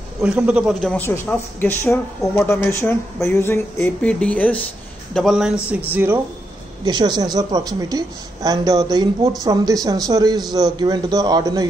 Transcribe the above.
Welcome to the project demonstration of gesture home automation by using APDS 9960 gesture sensor proximity, and the input from the sensor is given to the Arduino.